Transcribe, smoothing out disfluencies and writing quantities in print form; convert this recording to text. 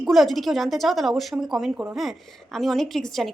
গুলো যদি কেউ জানতে চাও তাহলে অবশ্যই আমাকে কমেন্ট করো। হ্যাঁ, আমি অনেক ট্রিক্স জানি।